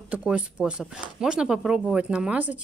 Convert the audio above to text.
Такой способ. Можно попробовать намазать.